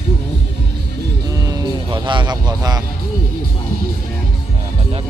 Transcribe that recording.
ขอท่าครับขอท่า บรรยาก